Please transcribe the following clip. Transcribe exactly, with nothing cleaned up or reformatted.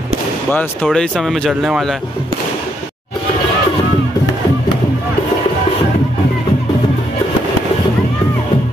बस थोड़े ही समय में जलने वाला है।